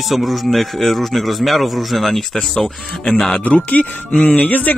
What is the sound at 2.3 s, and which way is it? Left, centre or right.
Speech, centre.